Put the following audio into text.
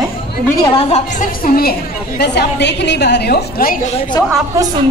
मेरी आवाज आप सिर्फ सुनिए, वैसे आप देख नहीं पा रहे हो, राइट? सो आपको सुन।